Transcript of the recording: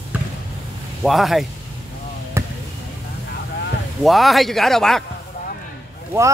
Quá hay. Quá hay cho cả đầu bạc. Quá.